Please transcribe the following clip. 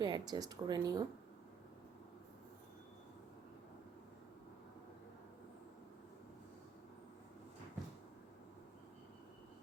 Adjust করে নিও।